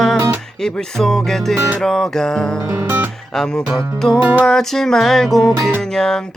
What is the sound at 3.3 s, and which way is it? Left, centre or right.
Music, centre.